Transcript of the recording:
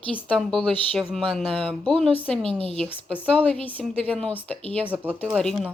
Якісь там були ще в мене бонуси, мені їх списали 8,90, і я заплатила рівно.